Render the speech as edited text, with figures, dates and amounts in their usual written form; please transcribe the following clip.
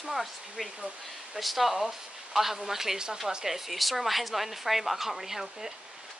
Tomorrow, it's be really cool. But to start off, I have all my clean stuff. Let's get it for you. Sorry my head's not in the frame, but I can't really help it.